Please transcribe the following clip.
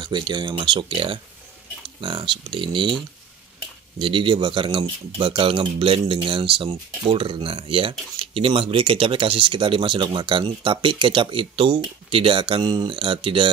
Kwetiaunya masuk ya. Nah, seperti ini. Jadi dia bakal ngeblend dengan sempurna ya. Ini Mas Bri kecapnya kasih sekitar 5 sendok makan, tapi kecap itu tidak akan tidak.